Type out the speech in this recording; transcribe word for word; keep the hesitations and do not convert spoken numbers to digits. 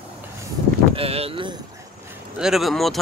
And a little bit more time.